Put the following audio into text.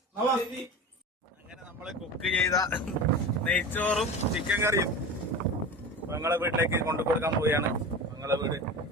അങ്ങനെ നമ്മൾ കുക്ക് ചെയ്ത നെയ്ച്ചോറും ചിക്കൻ കറിയും ഞങ്ങളെ വീട്ടിലേക്ക് കൊണ്ടു കൊടുക്കാൻ പോവുകയാണ്. ഞങ്ങളെ വീട്.